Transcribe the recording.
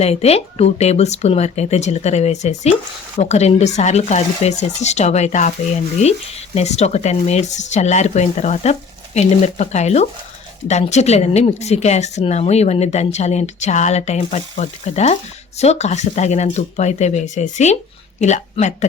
అయితే 2 table spoon వరకు అయితే జీలకర్ర వేసేసి ఒక 2 సార్లు కలిపేసేసి స్టవ్ అయితే ఆపేయండి. నెక్స్ట్ ఒక 10 మినిట్స్ చల్లారిపోయిన తర్వాత ఎండుమిరపకాయలు దంచట్లేదండి, మిక్సీకే వేస్తున్నాము. ఇవన్నీ దంచాలి అంటే చాలా టైం పట్టిపోద్ది కదా. సో కాస్త తగినంత ఉప్పు అయితే వేసేసి ఇలా మెత్తగా.